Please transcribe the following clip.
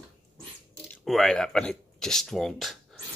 Right up, and it just won't.